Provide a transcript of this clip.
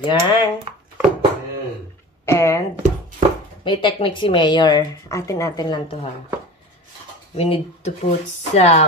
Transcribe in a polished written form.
Yan. And may technique si Mayor. Atin-atin lang to ha. We need to put some